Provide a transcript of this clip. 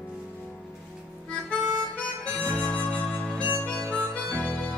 (no speech)